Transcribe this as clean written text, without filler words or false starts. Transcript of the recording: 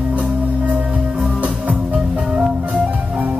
(no speech)